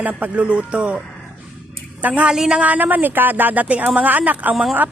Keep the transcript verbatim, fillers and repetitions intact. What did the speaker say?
Ng pagluluto. Tanghali na nga naman eh, dadating ang mga anak, ang mga.